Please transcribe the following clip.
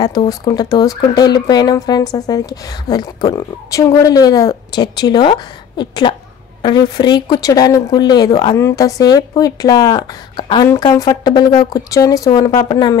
తోసుకుంటూ తోసుకుంటూ వెళ్ళిపోయినాం ఫ్రెండ్స్. అసలు కొంచెం కూడా లేదు చర్చిలో, ఇట్లా ఫ్రీ కూర్చోడానికి కూడా లేదు. అంతసేపు ఇట్లా అన్కంఫర్టబుల్గా కూర్చొని సోనపాప నా.